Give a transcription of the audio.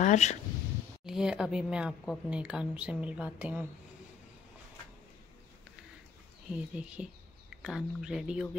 ये अभी मैं आपको अपने कानू से मिलवाती हूँ। ये देखिए कानू रेडी हो गया।